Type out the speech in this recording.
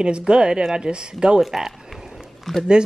Is good, and I just go with that. But this